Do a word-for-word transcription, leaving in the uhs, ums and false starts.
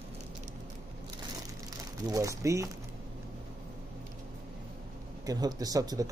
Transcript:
U S B. You can hook this up to the